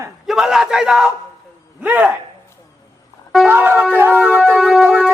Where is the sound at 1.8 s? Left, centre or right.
Centre.